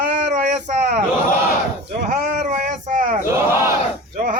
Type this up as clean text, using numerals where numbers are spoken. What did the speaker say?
YSR, Johar YSR, Johar.